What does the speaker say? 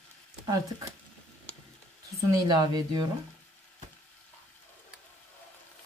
Artık tuzunu ilave ediyorum.